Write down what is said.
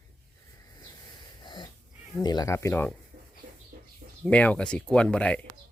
นี่แหละครับพี่น้อง แมวกับสีกวนบ่ได้